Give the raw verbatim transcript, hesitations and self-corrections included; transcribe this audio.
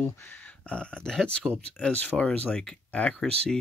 Uh, the head sculpt, as far as like accuracy.